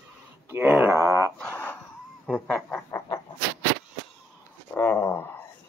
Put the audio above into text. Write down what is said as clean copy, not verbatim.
Get up. Oh.